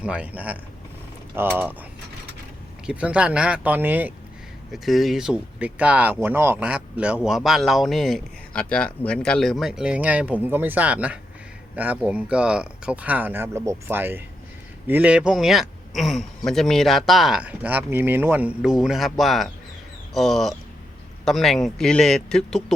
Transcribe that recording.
หน่อยนะฮะ คลิปสั้นๆนะฮะตอนนี้ ก็คืออีซูซุเดก้าหัวนอกนะครับ เหลือหัวบ้านเรานี่อาจจะเหมือนกันหรือไม่เลยไงผมก็ไม่ทราบนะครับผมก็คร่าวๆนะครับ ระบบไฟ รีเลย์พวกเนี้ย มันจะมี Data นะครับ มี manual ดูนะครับว่า ตำแหน่งรีเลย์ทุก